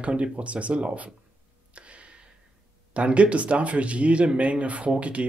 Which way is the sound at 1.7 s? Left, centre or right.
Right.